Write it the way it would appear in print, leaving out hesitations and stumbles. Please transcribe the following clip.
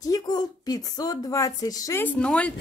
Артикул 526 0.